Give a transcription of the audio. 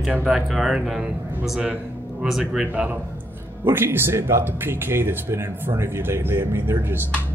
Came back hard, and it was a great battle. What can you say about the PK that's been in front of you lately? I mean, they're just